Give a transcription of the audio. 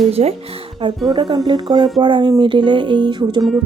হয়ে যায়। আর পুরোটা কমপ্লিট করার পর আমি মিডিলে এই সূর্যমুখী।